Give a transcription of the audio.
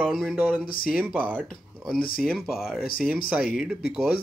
Round window are on the same part, same side, because